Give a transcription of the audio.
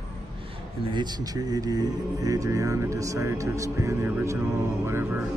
In the 8th century AD, Adriana decided to expand the original whatever.